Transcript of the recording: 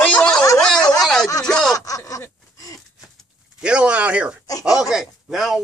What a jump! Get on out here. Okay, now.